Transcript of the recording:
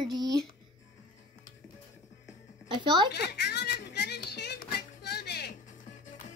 I feel like Get out! I'm gonna change my clothing.